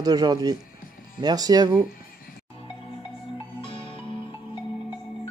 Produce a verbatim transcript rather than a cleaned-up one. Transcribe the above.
D'aujourd'hui. Merci à vous.